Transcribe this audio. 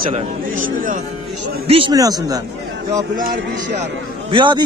5 million. 5 million so'mdan. Yo, bular 5,5. Bu yoq.